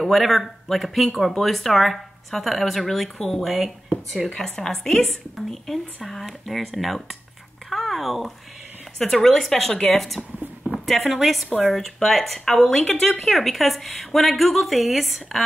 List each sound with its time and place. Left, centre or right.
0.0 s speech: centre
4.3 s a woman's voice: centre
7.7 s a sound: centre
8.9 s a woman's voice: centre
10.6 s a sound: centre
11.1 s speech: centre